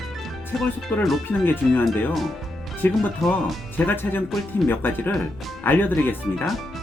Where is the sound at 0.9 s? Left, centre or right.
Left.